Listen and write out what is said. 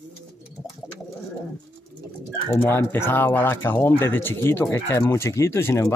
Cómo ha empezado a dar cajón desde chiquito, que es muy chiquito, y sin embargo.